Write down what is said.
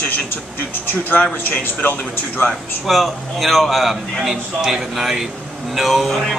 Decision to do two drivers changes, but only with two drivers. Well, you know, I mean, David and I know